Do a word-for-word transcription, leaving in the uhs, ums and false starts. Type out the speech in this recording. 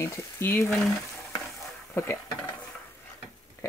Need to even cook it. Okay.